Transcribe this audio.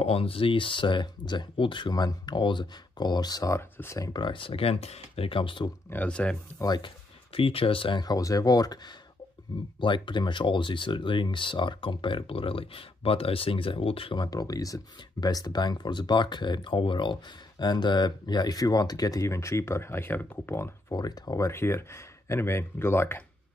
On this, the Ultrahuman, all the colors are the same price. Again, when it comes to the like features and how they work, like pretty much all these rings are comparable really, but I think the Ultrahuman probably is the best bang for the buck overall. And yeah, if you want to get it even cheaper, I have a coupon for it over here. Anyway, good luck.